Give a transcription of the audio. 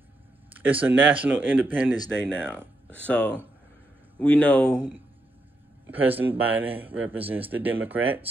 It's a National Independence Day now. So we know President Biden represents the Democrats.